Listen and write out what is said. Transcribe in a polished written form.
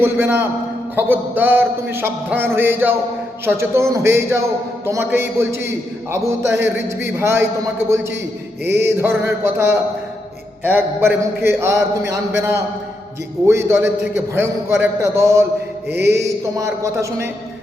বলবে না। খবরদার, তুমি সাবধান হয়ে যাও, সচেতন হয়ে যাও। তোমাকেই বলছি আবু তাহের রিজভী ভাই, তোমাকে বলছি, এই ধরনের কথা একবারে মুখে আর তুমি আনবে না যে ওই দলের থেকে ভয়ঙ্কর একটা দল। এই তোমার কথা শুনে।